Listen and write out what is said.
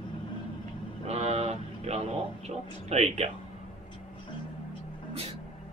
Go on the wall, Joel. There you go.